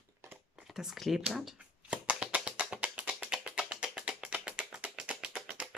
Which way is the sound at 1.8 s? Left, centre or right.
Right.